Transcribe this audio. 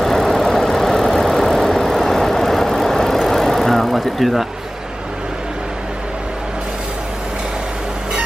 I'll let it do that.